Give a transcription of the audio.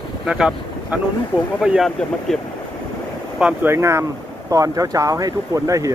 นะครับอานนท์ผมก็พยายามจะมาเก็บ ความสวยงามตอนเช้าๆให้ทุกคนได้เห็น